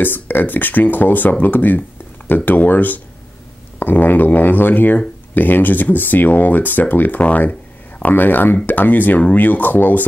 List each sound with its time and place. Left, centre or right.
0.0 s speech: left